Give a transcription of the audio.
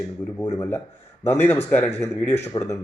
ഗുരു പോലുമല്ല. നന്ദി, നമസ്കാരം. ജയ് ഹിന്ദ്. വീഡിയോ ഇഷ്ടപ്പെടുന്നു.